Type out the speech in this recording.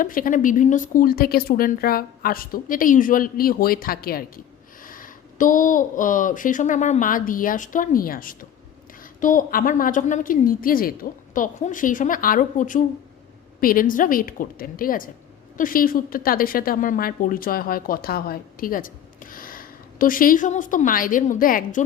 সেখানে বিভিন্ন স্কুল থেকে স্টুডেন্টরা আসতো, যেটা ইউজুয়ালি হয়ে থাকে আর কি। তো সেই সময় আমার মা দিয়ে আসতো আর নিয়ে আসতো। তো আমার মা যখন আমাকে নিতে যেত, তখন সেই সময় আরও প্রচুর পেরেন্টসরা ওয়েট করতেন, ঠিক আছে। তো সেই সূত্রে তাদের সাথে আমার মায়ের পরিচয় হয়, কথা হয়, ঠিক আছে। তো সেই সমস্ত মায়েদের মধ্যে একজন।